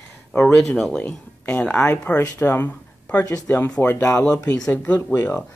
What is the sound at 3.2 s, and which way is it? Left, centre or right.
Speech, left.